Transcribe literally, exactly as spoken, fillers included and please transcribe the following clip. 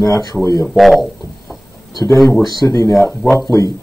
Naturally evolved. Today we're sitting at roughly